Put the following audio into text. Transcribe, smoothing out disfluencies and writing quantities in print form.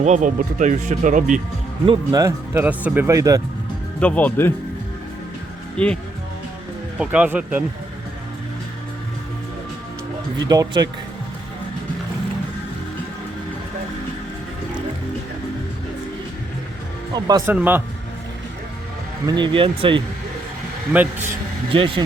Bo tutaj już się to robi nudne. Teraz sobie wejdę do wody i pokażę ten widoczek. O, basen ma mniej więcej 1,10 m.